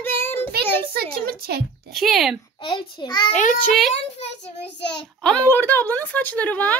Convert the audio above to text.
Benim saçımı çekti. Kim? Elçin. Elçin. Benim saçımı çekti. Ama orada ablanın saçları var.